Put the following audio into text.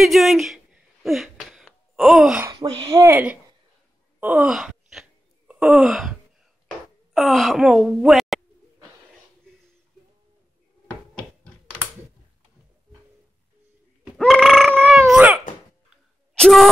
You doing? Oh, my head. Oh, oh, oh, I'm all wet.